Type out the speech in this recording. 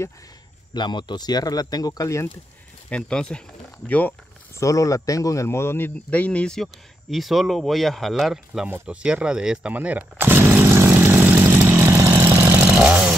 La motosierra la tengo caliente, entonces yo solo la tengo en el modo de inicio y solo voy a jalar la motosierra de esta manera.